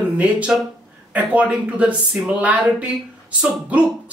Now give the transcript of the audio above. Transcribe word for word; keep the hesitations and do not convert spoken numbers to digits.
Nature, according to their similarity. So group.